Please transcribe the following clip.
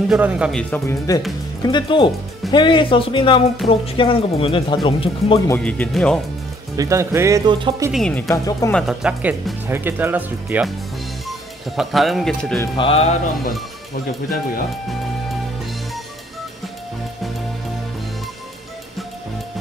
힘들어하는 감이 있어 보이는데, 근데 또 해외에서 수리남 horned frog 축양하는 거 보면은 다들 엄청 큰 먹이 먹이긴 해요. 일단 그래도 첫 feeding이니까 조금만 더 작게 잘게 잘라줄게요. 자, 다음 개체를 바로 한번 먹여보자고요.